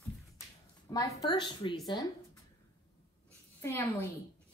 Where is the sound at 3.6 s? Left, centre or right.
Centre.